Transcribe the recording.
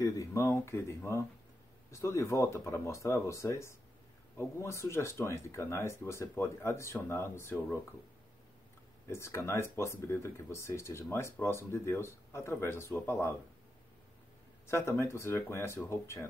Querido irmão, querida irmã, estou de volta para mostrar a vocês algumas sugestões de canais que você pode adicionar no seu Roku. Estes canais possibilitam que você esteja mais próximo de Deus através da sua palavra. Certamente você já conhece o Hope Channel.